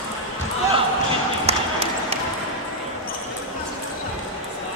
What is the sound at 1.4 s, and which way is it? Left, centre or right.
Basketball bounce, centre.